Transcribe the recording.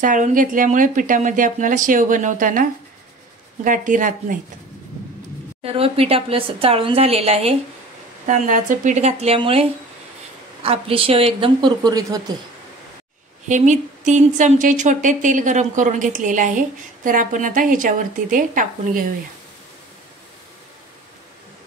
चाळून घेतल्यामुळे पिठामध्ये आपल्याला शेव बनवताना गाठी राहत नाहीत. सर्व पीठ आपलं चाळून झालेलं आहे. तांदळाचं पीठ घातल्यामुळे आपली शेव एकदम कुरकुरीत होते. हे मी 3 चमचे छोटे तेल गरम करून घेतलेलं आहे. तर आपण आता ह्याच्यावरती ते टाकून घेऊया.